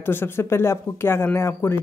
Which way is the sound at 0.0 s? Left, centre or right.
Left.